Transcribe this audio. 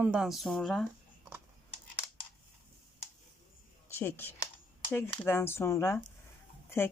Ondan sonra çek. Çektikten sonra.